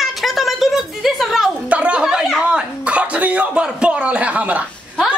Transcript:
खेत में दुनू दिस रहू। त रहबै नै, खटनियो बड़ पड़ल है हमरा।